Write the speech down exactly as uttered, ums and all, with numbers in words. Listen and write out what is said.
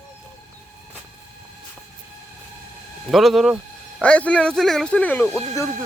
ধরো ধরো, এই চলে গেলো চলে গেলো চলে গেলো, ওদিকে ওদিকে।